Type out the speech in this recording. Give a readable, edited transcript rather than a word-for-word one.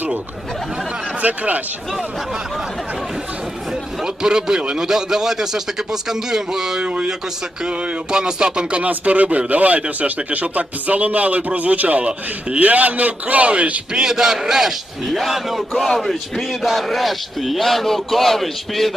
Рук. Це краще. От перебили. Ну давайте все ж таки поскандуємо, бо якось так пан Остапенко нас перебив. Давайте все ж таки, щоб так залунало і прозвучало. Янукович під арешт! Янукович під арешт! Янукович під